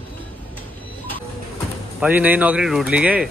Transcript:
भाजी नई नौकरी ढूंढ ली गई।